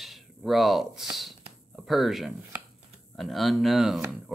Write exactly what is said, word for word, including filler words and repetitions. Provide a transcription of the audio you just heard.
Ralts, a Persian, an unknown.